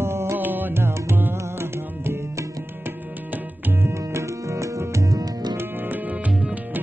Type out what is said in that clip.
Na ma hamde.